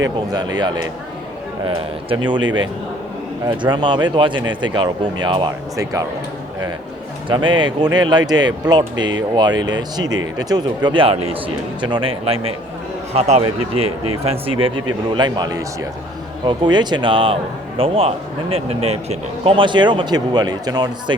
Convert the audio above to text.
တဲ့ပုံစံလေးကလည်းအဲတမျိုးလေးပဲ။အဲ drama ပဲသွားချင်တဲ့စိတ်ကတော့ပိုများပါတယ်စိတ်ကတော့။အဲဒါမဲ့ကိုနဲ့လိုက်တဲ့ plot တွေဟိုဟာတွေလည်းရှိတယ်တချို့ဆိုပြောပြရလေးရှိတယ်ကျွန်တော်နဲ့လိုက်မဲ့ဟာသပဲဖြစ်ဖြစ်ဒီ fantasy ပဲဖြစ်ဖြစ်ဘယ်လိုလိုက်မှလေးရှိရတယ်ဟိုကိုရိုက်ချင်တာလုံးဝနည်းနည်းနည်းနည်းဖြစ်နေ commercial တော့မဖြစ်ဘူးပါလေကျွန်တော်စိတ်။